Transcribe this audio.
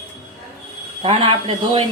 ધાણા આપણે ધોઈને.